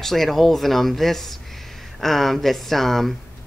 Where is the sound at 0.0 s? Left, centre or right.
Centre.